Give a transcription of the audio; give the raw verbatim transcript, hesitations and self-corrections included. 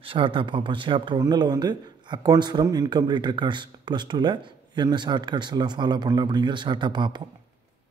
ஷார்ட்டாக பார்ப்போம். சாப்டர் ஒன்றில் வந்து accounts from incomplete records, plus டூவில் என்ன ஷார்ட்கட்ஸ் எல்லாம் ஃபாலோ பண்ணலாம் அப்படிங்கிற ஷார்ட்டாக பார்ப்போம்.